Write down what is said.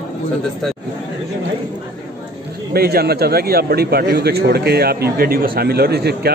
सदस्यता। मैं ये जानना चाहता कि आप बड़ी पार्टियों के छोड़ के आप यूकेडी को शामिल हो, इसके क्या